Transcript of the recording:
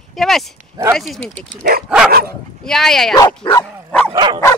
Ja, was? Was ist mit Tequila? Ja, Tequila.